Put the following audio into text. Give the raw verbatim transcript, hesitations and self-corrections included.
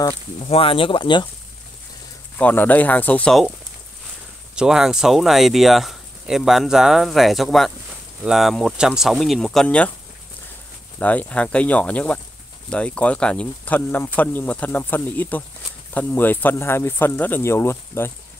Hoa nhé các bạn nhé. Còn ở đây hàng xấu xấu. Chỗ hàng xấu này thì em bán giá rẻ cho các bạn là một trăm sáu mươi nghìn một cân nhé. Đấy, hàng cây nhỏ nhé các bạn. Đấy, có cả những thân năm phân nhưng mà thân năm phân thì ít thôi. Thân mười phân, hai mươi phân rất là nhiều luôn. Đây.